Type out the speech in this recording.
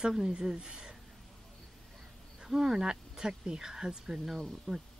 Some of these is, some are not technically husband, no, like.